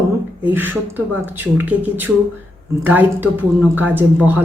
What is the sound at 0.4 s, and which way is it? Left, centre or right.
Speech, centre.